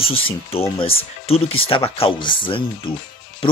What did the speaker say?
Os sintomas, tudo que estava causando.